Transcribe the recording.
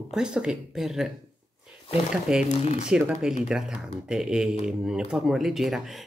Questo che per capelli, siero capelli idratante e formula leggera.